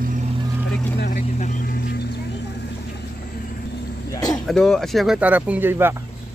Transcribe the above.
Hare Krishna, Hare Krishna. ꯑꯗꯣ ꯑꯁꯤ ꯑꯩꯈꯣꯏ ꯇꯥꯔꯥꯄꯨꯡ ꯌꯩꯕ꯫